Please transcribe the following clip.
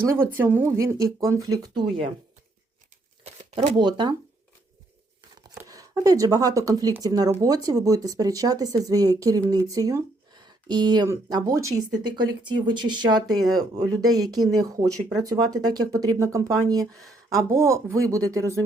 Можливо, цьому він і конфліктує. Робота. Опять же, багато конфліктів на роботі, ви будете сперечатися зі своєю керівницею. І або чистити колектив, вичищати людей, які не хочуть працювати так, як потрібно компанії, або ви будете розуміти,